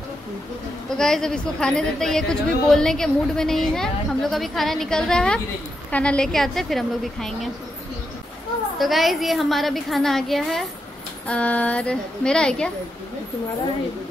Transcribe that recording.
तो गाइस अब इसको खाने देते हैं, ये कुछ भी बोलने के मूड में नहीं है। हम लोग अभी खाना निकल रहा है, खाना लेके आते हैं, फिर हम लोग भी खाएंगे। तो गाइस ये हमारा भी खाना आ गया है, और मेरा है क्या? तुम्हारा है।